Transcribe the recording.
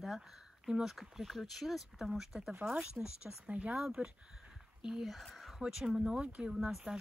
Да, немножко переключилась, потому что это важно. Сейчас ноябрь, и очень многие у нас даже.